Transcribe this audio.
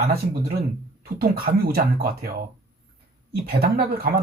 안 하신 분들은 도통 감이 오지 않을 것 같아요. 이 배당락을 감안